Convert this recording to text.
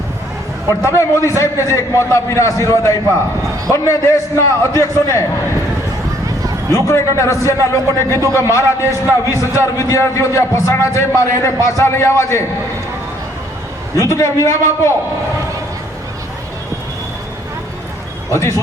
પણ તમે મોદી સાહેબને જે એક મત આપીને આશીર્વાદ આપ્યા, બંને દેશના અધ્યક્ષોને, યુક્રેન અને રશિયાના લોકોને કીધું કે મારા દેશના 20,000 વિદ્યાર્થીઓ ત્યાં ફસાણા છે, મારે એને પાછા લઈ આવવા છે, યુદ્ધને વિરામ આપો. હજી.